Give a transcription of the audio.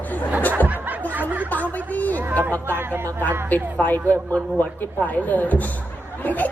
ด่ามึงตามไปสิ กรรมการกรรมการปิดไฟด้วยมึนหัวจิ๊บหายเลย ไม่ได้